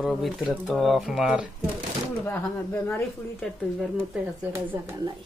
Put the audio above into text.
ভিতরে তো আপনার বেমারি ফুড়িটা তৈবার মতো আছে, জায়গা নাই।